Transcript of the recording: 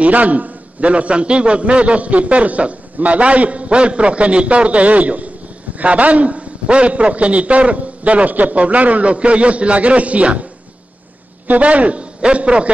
Irán, de los antiguos medos y persas. Madai fue el progenitor de ellos. Javán fue el progenitor de los que poblaron lo que hoy es la Grecia. Tubal es progenitor.